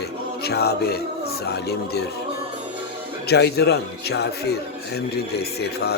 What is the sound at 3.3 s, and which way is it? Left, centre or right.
A man's voice, left.